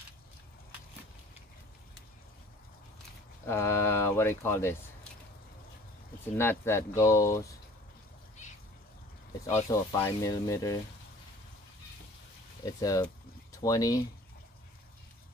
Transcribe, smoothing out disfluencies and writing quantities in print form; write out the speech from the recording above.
What do you call this? It's a nut that goes, it's also a 5 millimeter. It's a 20.